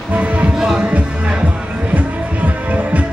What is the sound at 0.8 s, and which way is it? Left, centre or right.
Music, right.